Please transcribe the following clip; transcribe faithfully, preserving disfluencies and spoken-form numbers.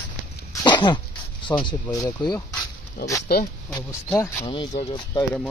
Sunset भइरहेको यो अवस्था अवस्था। हामी जगत बाहिर।